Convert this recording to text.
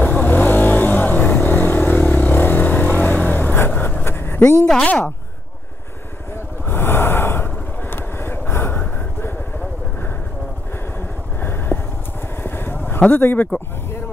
ಹಿಂಗ ಅದು ತೆಗಿಬೇಕು.